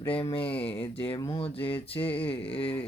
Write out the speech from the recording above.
প্রেমে যে মজেছে।